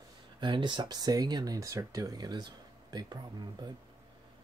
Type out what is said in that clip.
I need to stop saying it and I need to start doing it is a big problem, but.